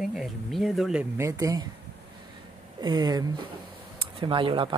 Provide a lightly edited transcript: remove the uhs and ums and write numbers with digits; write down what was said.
El miedo, les mete se me ha ido la palabra.